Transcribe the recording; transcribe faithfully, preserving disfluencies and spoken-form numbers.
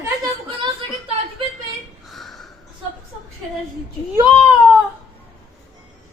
Arkadaşlar, bu kanalı sakın takip etmeyin. Sapık sapık şeyler izleyecek. Yo.